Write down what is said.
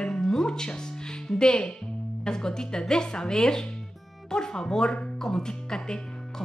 Muchas de las gotitas de saber, por favor, comunícate.